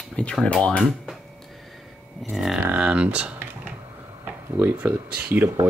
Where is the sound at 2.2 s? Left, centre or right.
Centre.